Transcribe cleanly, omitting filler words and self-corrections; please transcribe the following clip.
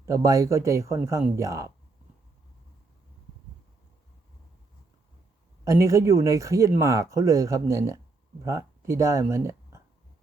ตะไบก็จะค่อนข้างหยาบ อันนี้เขาอยู่ในเคียนหมากเขาเลยครับเนี่ยพระที่ได้มาเนี่ย